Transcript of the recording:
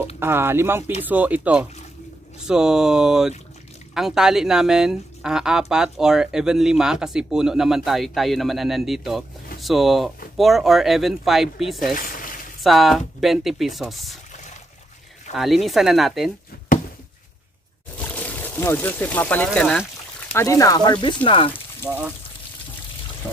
5 piso ito. So, ang tali namin, apat or even lima kasi puno naman tayo, tayo naman ang nandito. So, 4 or even 5 pieces sa 20 pesos. Linisan na natin. Oh, Joseph, mapalit ka na? Ah, di na, harvest na.